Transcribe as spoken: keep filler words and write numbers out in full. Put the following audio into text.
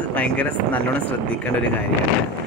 ഭയങ്കര നല്ലോണം ശ്രദ്ധിക്കേണ്ട ഒരു കാര്യമാണ്.